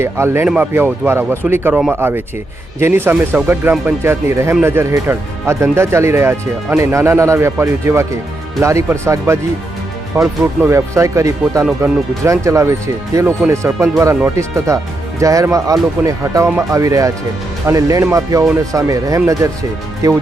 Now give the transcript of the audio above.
આ લેન્ડ માફિયાઓ દ્વારા વસૂલી કરવામાં આવે છે, જેની સામે સવગઢ ગ્રામ પંચાયતની રહેમ નજર હેઠળ આ ધંધા ચાલી રહ્યા છે અને નાના નાના વેપારીઓ જેવા કે લારી પર શાકભાજી, ફળ ફ્રૂટનો વ્યવસાય કરી પોતાનું ઘરનું ગુજરાન ચલાવે છે, તે લોકોને સરપંચ દ્વારા નોટિસ તથા જાહેરમાં આ લોકોને હટાવવામાં આવી રહ્યા છે અને લેન્ડ માફિયાઓને સામે રહેમ નજર છે તેવું.